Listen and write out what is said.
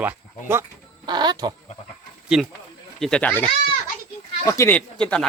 วะเนาะ อ้าโถ กิน กินจะจัดเลยไหม มากินนี่ กินตามหลัง